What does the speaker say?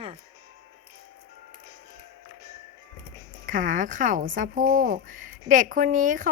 ขาเข่าสะโพก เด็กคนนี้เขา